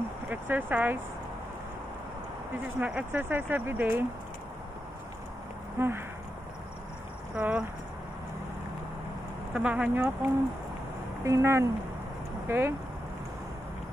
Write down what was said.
Exercise. This is my exercise every day. So, samahan nyo akong tingnan. Okay?